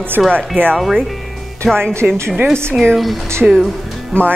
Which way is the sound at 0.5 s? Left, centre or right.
Right.